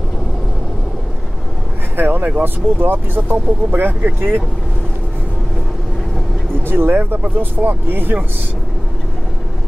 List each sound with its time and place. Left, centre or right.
2.0 s a sound: right
2.4 s speech: right
6.6 s speech: right